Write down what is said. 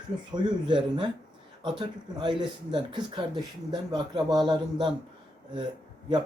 Soyu üzerine Atatürk'ün ailesinden, kız kardeşinden ve akrabalarından.